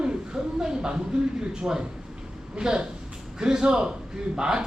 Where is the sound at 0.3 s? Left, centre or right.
Centre.